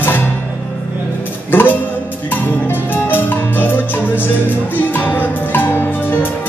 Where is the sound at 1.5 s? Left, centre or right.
Left.